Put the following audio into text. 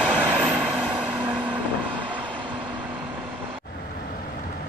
(no speech)